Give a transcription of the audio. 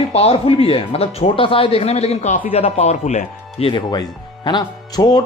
Powerful भी है, मतलब छोटा सा है देखने में लेकिन काफी ज्यादा पावरफुल है। ये देखो गाइस, है ना, छोटा।